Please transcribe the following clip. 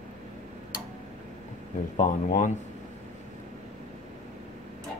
There's bond one.